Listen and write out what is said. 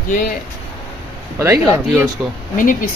ये बताइएगा व्यूअर्स को। Mini PC.